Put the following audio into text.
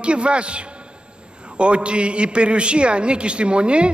Βάση ότι η περιουσία ανήκει στη Μονή.